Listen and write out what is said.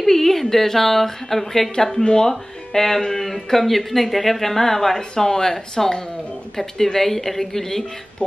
De genre à peu près 4 mois, comme il n'y a plus d'intérêt vraiment à avoir son tapis d'éveil régulier pour